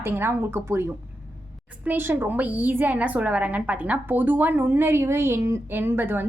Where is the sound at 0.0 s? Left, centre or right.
Right.